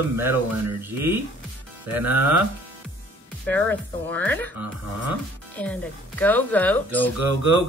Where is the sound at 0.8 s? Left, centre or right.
Centre.